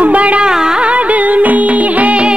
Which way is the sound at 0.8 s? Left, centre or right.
Right.